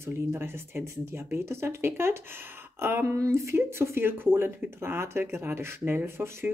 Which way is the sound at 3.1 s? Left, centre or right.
Right.